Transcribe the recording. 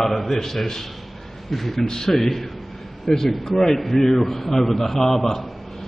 Part of this is, if you can see, there's a great view over the harbour.